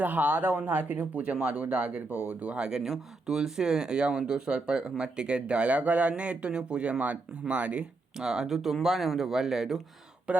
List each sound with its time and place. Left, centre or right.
0.0 s speech: right
2.6 s speech: centre
8.2 s speech: centre
10.3 s speech: right